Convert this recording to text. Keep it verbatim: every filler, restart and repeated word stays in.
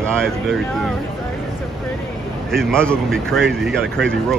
Eyes and everything. No, his eyes are so pretty. His muzzle gonna be crazy. He got a crazy rope.